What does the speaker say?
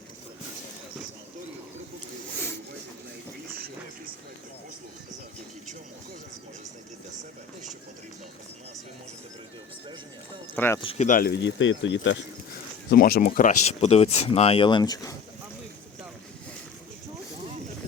Треба трошки далі відійти, і тоді теж зможемо краще подивитися на ялиночку.